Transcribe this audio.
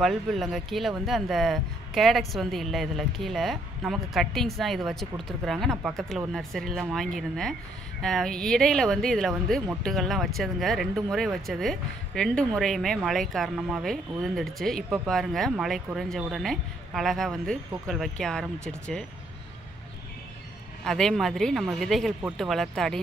Bulb இல்லைங்க, கீழே வந்து அந்த கேடக்ஸ் வந்து இல்லை. இதில் கீழே நமக்கு கட்டிங்ஸ் தான் இது வச்சு கொடுத்துருக்குறாங்க. நான் பக்கத்தில் ஒரு நர்சரியில் தான் வாங்கியிருந்தேன். இடையில வந்து இதில் வந்து மொட்டுகள்லாம் வச்சதுங்க. 2 முறை வச்சது, 2 முறையுமே மழை காரணமாகவே உதிர்ந்துடுச்சு. இப்போ பாருங்கள், மழை குறைஞ்ச உடனே அழகாக வந்து பூக்கள் வைக்க ஆரம்பிச்சிடுச்சு. அதே மாதிரி நம்ம விதைகள் போட்டு வளர்த்த.